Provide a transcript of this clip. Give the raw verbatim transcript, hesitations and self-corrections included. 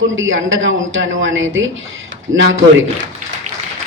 ఉండి అండగా ఉంటాను అనేది నా కోరిక.